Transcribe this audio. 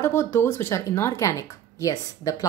What about those which are inorganic? Yes, the